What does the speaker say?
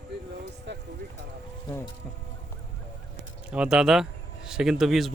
অবস্থা খুবই খারাপ। আমার দাদা সে কিন্তু বীজ।